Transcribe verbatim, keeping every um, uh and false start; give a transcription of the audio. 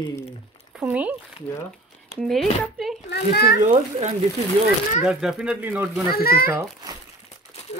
For me? Yeah. मेरे कपड़े? This is yours and this is yours. That's definitely not gonna fit it out.